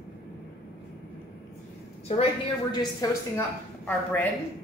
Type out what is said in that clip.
So right here, we're just toasting up our bread.